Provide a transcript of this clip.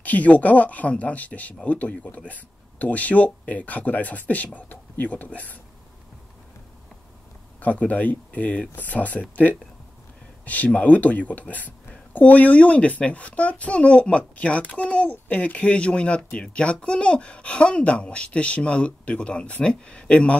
起業家は判断してしまうということです。投資を拡大させてしまうということです。拡大させてしまうということです。こういうようにですね、2つの、逆の形状になっている、逆の判断をしてしまうということなんですね。